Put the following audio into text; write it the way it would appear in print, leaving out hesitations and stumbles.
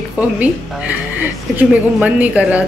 For me. Actually मेरे को मन नहीं कर रहा।